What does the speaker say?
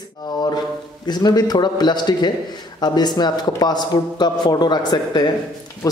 और इसमें भी थोड़ा प्लास्टिक है। अब इसमें आपको पासपोर्ट का फ़ोटो रख सकते हैं।